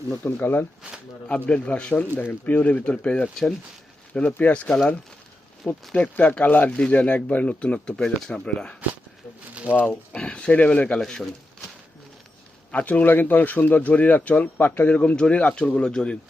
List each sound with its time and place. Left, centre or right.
0.3 s speech: left
1.3 s speech: centre
4.4 s speech: left
5.6 s speech: centre
6.1 s speech: left
9.8 s speech: centre
12.7 s speech: left